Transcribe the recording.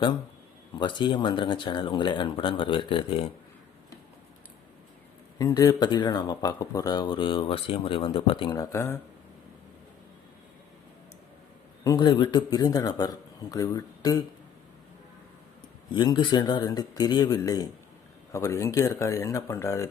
வசிய மந்திரங்க சேனல் உங்களை அன்புடன் வரவேற்கிறது. இன்றைய பதிவில் நாம் பார்க்க போகிற ஒரு வசிய முறை வந்து பார்த்திங்கனாக்கா, உங்களை விட்டு பிரிந்த நபர் உங்களை விட்டு எங்கு சென்றார் என்று தெரியவில்லை, அவர் எங்கே இருக்கார், என்ன பண்ணுறாரு.